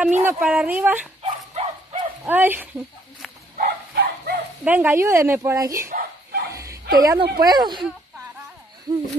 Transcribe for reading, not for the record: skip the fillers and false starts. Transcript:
Camino para arriba. Ay. Venga, ayúdeme por aquí, que ya no puedo.